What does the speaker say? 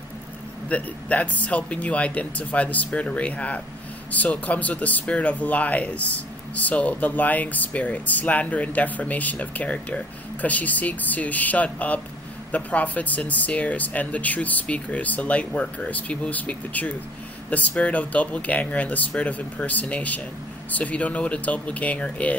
That's helping you identify the spirit of Rahab. So it comes with the spirit of lies. So the lying spirit, slander and defamation of character, because she seeks to shut up the prophets and seers and the truth speakers, the light workers, people who speak the truth. The spirit of doppelganger and the spirit of impersonation. So if you don't know what a doppelganger